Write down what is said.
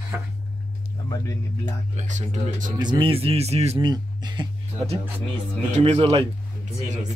Na bado ni black. Is me, is you, is you, is me. Ati? It's me, it's me. Nitumie hizo live. Nitumie hizo.